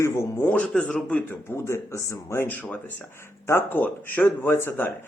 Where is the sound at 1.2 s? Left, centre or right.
Left.